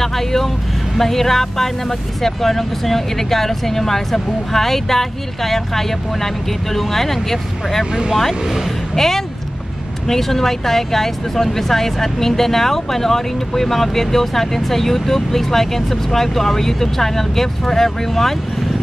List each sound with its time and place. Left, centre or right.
0.0 s speech: centre
8.9 s speech: centre